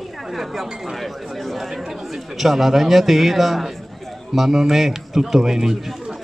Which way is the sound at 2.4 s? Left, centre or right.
Centre.